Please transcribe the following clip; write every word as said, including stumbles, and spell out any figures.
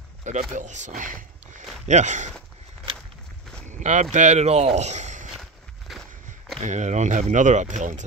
That uphill, so yeah, not bad at all. And I don't have another uphill until